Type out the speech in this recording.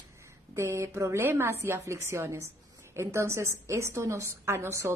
De problemas y aflicciones. Entonces, esto a nosotros.